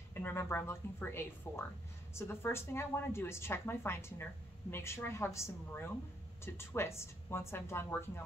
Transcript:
And remember, I'm looking for A4. So the first thing I want to do is check my FineTuner, make sure I have some room to twist once I'm done working on